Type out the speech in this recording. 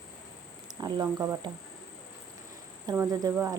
আর লঙ্কা বাটা। তার মধ্যে দেবো।